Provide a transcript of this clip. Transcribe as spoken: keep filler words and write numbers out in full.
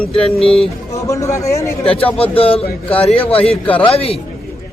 मंत्र्यांनी त्याच्याबद्दल कार्यवाही करावी.